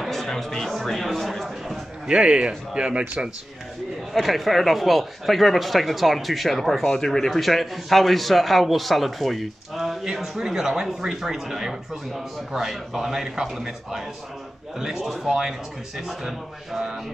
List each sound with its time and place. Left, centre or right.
0.0 s speech: centre
2.0 s a man's voice: right
4.1 s speech: centre